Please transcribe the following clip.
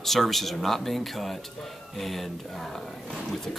Services are not being cut, and with the